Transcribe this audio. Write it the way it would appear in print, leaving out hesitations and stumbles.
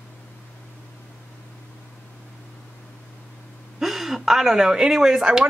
I don't know. Anyways, I want